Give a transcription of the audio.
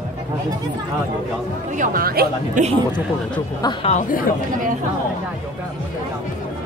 它是啊，有标。有吗？哎，我做过，我做过。啊，好。那边。